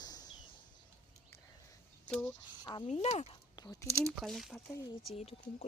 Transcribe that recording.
তো আমি না প্রতিদিন কলার পাতা এই যে এরকম করে।